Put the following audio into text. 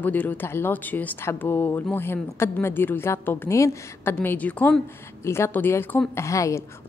ديروا تاع اللوتس، تحبوا، المهم قد ما ديروا الكاطو بنين قد ما يجيكم الكاطو ديالكم هايل.